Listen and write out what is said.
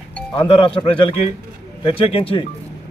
ఆంధ్ర రాష్ట్ర ప్రజలకి, ప్రత్యేకించి